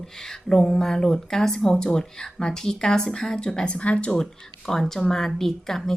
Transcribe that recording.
ลงมาหลุด 96 จุด มาที่ 95.85 จุด ก่อนจะมาดีดกลับใน